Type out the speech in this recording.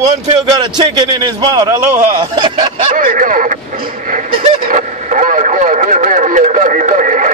One Pill got a chicken in his mouth. Aloha. There you go.